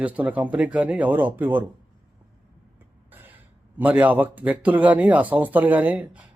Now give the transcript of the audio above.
చేస్తున్న కంపెనీకి కానీ ఎవరు అప్పు ఇవ్వరు. మరి ఆ వ్యక్తులు కానీ ఆ సంస్థలు కానీ.